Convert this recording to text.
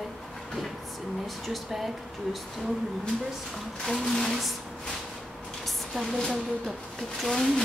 It's a nice juice bag. Do you still remember our nice www.picjoin?